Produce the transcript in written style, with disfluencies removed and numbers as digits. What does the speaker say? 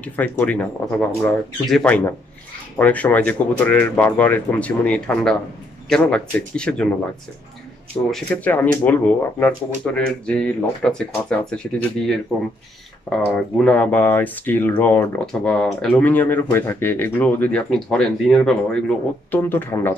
Identify করি না অথবা আমরা খুঁজে পাই না অনেক সময় যে কবুতরের বারবার এরকম ঝিমুনি ঠান্ডা কেন লাগছে, কিসের জন্য লাগছে। তো সেক্ষেত্রে আমি বলবো আপনার কবুতরের যে লফট আছে, খাঁচা আছে, সেটি যদি এরকম গুনা বা স্টিল রড অথবা অ্যালুমিনিয়ামের হয়ে থাকে, এগুলো যদি আপনি ধরেন দিনের বেলা, এগুলো অত্যন্ত ঠান্ডা।